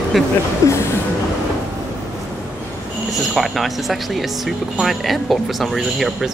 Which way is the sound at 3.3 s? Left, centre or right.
Centre.